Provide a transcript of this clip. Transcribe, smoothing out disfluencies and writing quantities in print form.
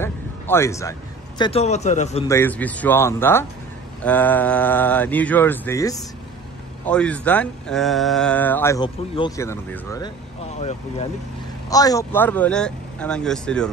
O yüzden Tetova tarafındayız biz şu anda. New Jersey'deyiz. O yüzden IHOP'un yol kenarındayız böyle. IHOP'a geldik. IHOP'lar böyle hemen gösteriyorum.